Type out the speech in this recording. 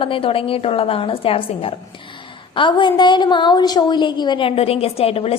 തുടങ്ങിയിട്ടുള്ളതാണ് star singer. അപ്പോൾ എന്തായാലും ആ ഒരു ഷോയിലേക്ക് ഇവർ രണ്ടുപേരെയും ഗസ്റ്റായിട്ട്.